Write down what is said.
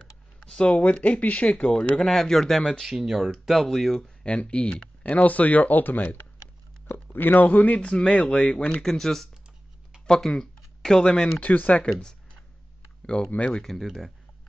So with AP Shaco, you're gonna have your damage in your W and E, and also your ultimate. You know, who needs melee when you can just fucking kill them in 2 seconds? Well, melee can do that.